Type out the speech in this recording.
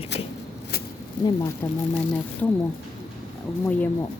Нема там у мене в моєму.